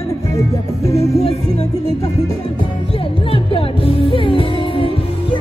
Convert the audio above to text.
Yeah, we will go sing until the coffee can. Yeah, London. Yeah.